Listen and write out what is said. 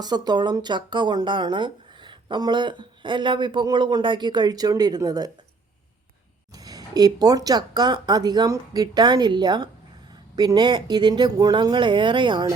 മാസത്തോളം ചക്ക കൊണ്ടാണ് നമ്മൾ എല്ലാ വിഭവങ്ങളും ഉണ്ടാക്കി കഴിച്ചുകൊണ്ടിരുന്നത്. ഇപ്പോൾ ചക്ക അധികം കിട്ടാനില്ല. പിന്നെ ഇതിന്റെ ഗുണങ്ങളേറെയാണ്.